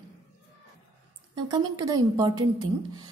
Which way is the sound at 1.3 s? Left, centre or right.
Centre.